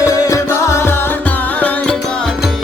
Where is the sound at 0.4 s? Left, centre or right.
Left.